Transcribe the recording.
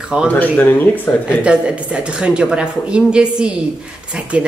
Und hast du denen nie gesagt, hey? Das könnte ja aber auch von Indien sein. Da sagt die,